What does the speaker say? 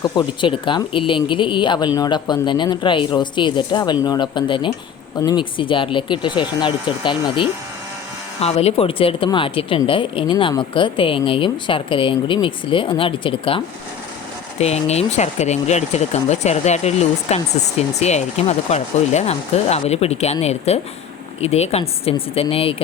പൊടിച്ചെടുക്കാം. ഇല്ലെങ്കിൽ ഈ അവലിനോടൊപ്പം തന്നെ ഒന്ന് ഡ്രൈ റോസ്റ്റ് ചെയ്തിട്ട് അവലിനോടൊപ്പം തന്നെ ഒന്ന് മിക്സി ജാറിലേക്ക് ഇട്ട ശേഷം ഒന്ന് അടിച്ചെടുത്താൽ മതി. അവൽ പൊടിച്ചെടുത്ത് മാറ്റിയിട്ടുണ്ട്. ഇനി നമുക്ക് തേങ്ങയും ശർക്കരയും കൂടി മിക്സിയിൽ ഒന്ന് അടിച്ചെടുക്കാം. തേങ്ങയും ശർക്കരയും കൂടി അടിച്ചെടുക്കുമ്പോൾ ചെറുതായിട്ടൊരു ലൂസ് കൺസിസ്റ്റൻസി ആയിരിക്കും. അത് കുഴപ്പമില്ല. നമുക്ക് അവൽ പിടിക്കാൻ നേരത്ത് ഇതേ കൺസിസ്റ്റൻസി തന്നെ ആയിരിക്കണം.